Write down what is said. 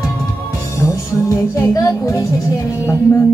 谢谢哥鼓励，谢谢你。